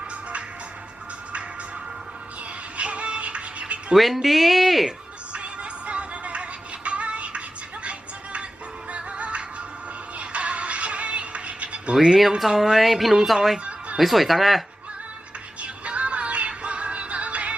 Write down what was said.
เวนดี้ อุ้ยน้องจอย พี่นุ้งจอย เฮ้ย สวยจังอะ